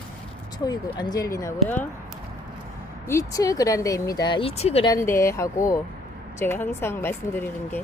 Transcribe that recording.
초이고 안젤리나고요. 이츠 그란데입니다. 이츠 그란데하고 제가 항상 말씀드리는 게.